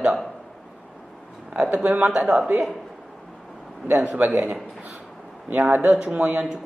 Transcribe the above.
Ada. Ataupun memang tak ada betul ya? Dan sebagainya. Yang ada cuma yang cukup.